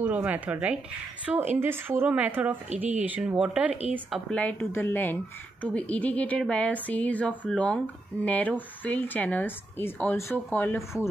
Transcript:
Furrow method, right? So in this furrow method of irrigation, water is applied to the land to be irrigated by a series of long narrow field channels, is also called a furrow.